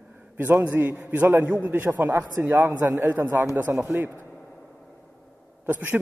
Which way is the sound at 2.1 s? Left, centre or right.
Right.